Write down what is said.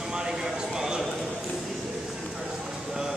Somebody grab a spot. Look.